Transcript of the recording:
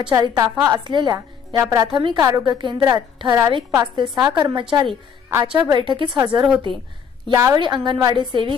कर्मचारी ताफा असलेल्या या प्राथमिक आरोग्य केंद्रात ठराविक 5 ते 6 कर्मचारी आजच्या बैठकीस हजर होते. यावेळी अंगणवाडी सेविका.